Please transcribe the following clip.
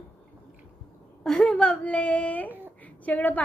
अरे बापले, सगळं.